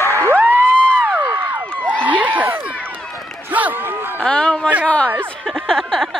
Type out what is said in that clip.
Woo! Yes. Oh my gosh.